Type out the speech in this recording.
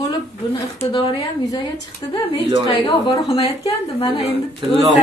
Bo'lib, buni iqtidori ham yuzaga chiqdida, men hech qayerga olib borolmayotgandim. Mana endi. Tillo.